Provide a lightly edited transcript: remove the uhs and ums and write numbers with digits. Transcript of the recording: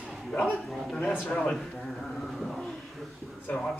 Really? Yes, really. So.